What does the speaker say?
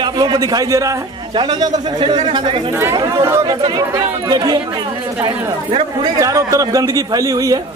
आप लोगों को दिखाई दे रहा है, देखिए चारों तरफ गंदगी फैली हुई है।